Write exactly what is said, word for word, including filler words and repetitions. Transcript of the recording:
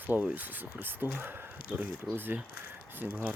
Слава Ісусу Христу, дорогі друзі, всім гарного.